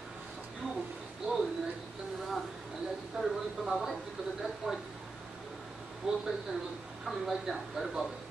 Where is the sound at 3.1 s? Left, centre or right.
Centre.